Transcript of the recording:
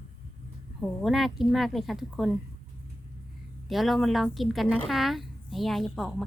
โห น่ากินมากเลยค่ะทุกคน เดี๋ยวเรามาลองกินกันนะคะไหนยายจะปอกมา